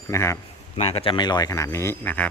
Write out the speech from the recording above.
นะครับ หน้าก็จะไม่ลอยขนาดนี้นะครับ